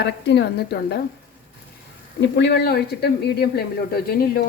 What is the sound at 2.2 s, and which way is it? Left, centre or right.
Speech, left.